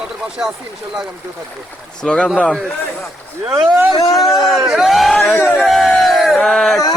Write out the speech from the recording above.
তাদের পাশে আছি, ইনশাল্লাহ আগামীতেও থাকবো। স্লোগান দাও। এক।